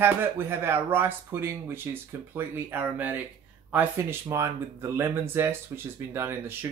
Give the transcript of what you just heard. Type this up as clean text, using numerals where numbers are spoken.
Have it, we have our rice pudding, which is completely aromatic. I finished mine with the lemon zest, which has been done in the sugar.